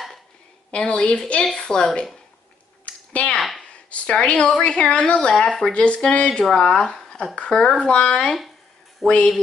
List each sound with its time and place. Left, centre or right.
0.7 s a woman's voice: left
2.8 s a sound: left
3.3 s speech: centre
3.9 s a woman's voice: left
7.0 s a sound: centre
7.3 s a woman's voice: centre
9.0 s speech: centre